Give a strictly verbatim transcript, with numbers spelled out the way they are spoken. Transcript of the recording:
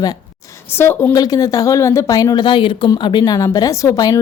So உங்களுக்கு இந்த தகவல் வந்து பயனுள்ளதாக இருக்கும் அப்படின்னு நான் நம்புகிறேன். ஸோ பயனுள்ள.